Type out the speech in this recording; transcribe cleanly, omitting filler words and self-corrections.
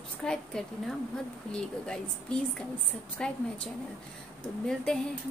Subscribe कर देना मत भूलिएगा guys, please guys subscribe my channel. तो मिलते हैं।